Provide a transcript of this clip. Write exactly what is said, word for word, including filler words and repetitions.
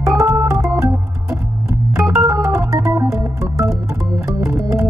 (no speech)